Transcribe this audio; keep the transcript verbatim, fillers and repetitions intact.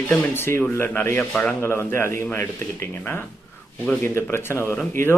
Vitamin C உள்ள நிறைய பழங்களை வந்து அதிகமாக எடுத்துக்கிட்டிங்கன்னா உங்களுக்கு இந்த பிரச்சனை வரும். இதோ.